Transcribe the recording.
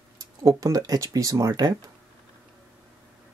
Open the HP Smart app.